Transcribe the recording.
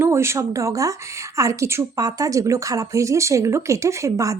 ওই সব ডগা আর কিছু পাতা যেগুলো খারাপ হয়ে যায় সেগুলো কেটে বাদ।